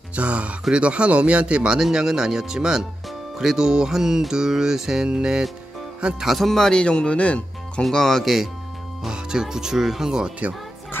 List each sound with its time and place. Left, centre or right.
0.1 s speech: right
1.8 s music: centre
6.2 s a man's voice: centre
6.7 s speech: centre
7.8 s speech: centre
9.1 s music: centre